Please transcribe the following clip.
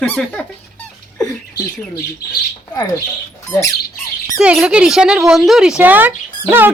তো এগুলো কি রিশানের বন্ধু? রিশান না।